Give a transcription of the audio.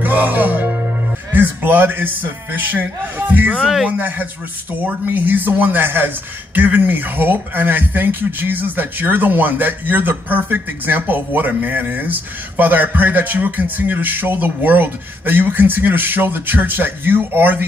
God. His blood is sufficient. He's the one that has restored me. He's the one that has given me hope. And I thank you, Jesus, that you're the one, that you're the perfect example of what a man is. Father, I pray that you will continue to show the world, that you will continue to show the church that you are the